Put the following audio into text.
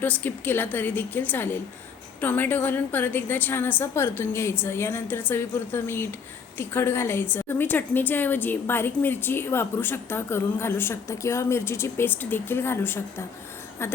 Skip केला तरी देखील चालेल. टोमॅटो घालून परत एकदा छान असं परतून घ्यायचं. यानंतर चवीपुरतं मीठ, तिखट घालायचं. तुम्ही चटणीच्या ऐवजी बारीक मिरची वापरू शकता, करून घालू शकता किंवा मिरचीची पेस्ट देखील घालू शकता. आता.